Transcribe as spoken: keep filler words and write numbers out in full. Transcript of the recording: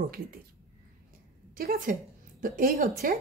প্রকৃতির। ঠিক আছে, তো এই হচ্ছে।